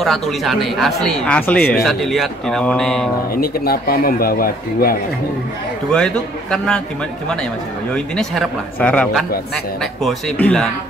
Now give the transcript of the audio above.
Ora tulisane, asli. Asli ya? Bisa dilihat dinamone. Nah, ini kenapa membawa dua, Mas? Dua itu karena gimana gimana ya, Mas? Yo intinya serep lah. Serep. Buat Kan nek serep. Nek bose bilang.